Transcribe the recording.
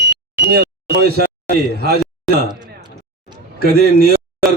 ఆత్మీయ సమావేశానికి హాజరైన కదిరి నియోజకవర్గ.